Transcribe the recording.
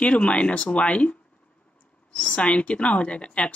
फिर minus Y sign कितना हो जाएगा? एक्स।